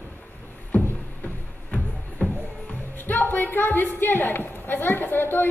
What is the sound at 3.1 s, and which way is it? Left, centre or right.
A woman's voice, left.